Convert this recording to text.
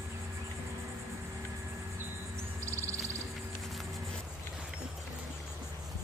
(no speech)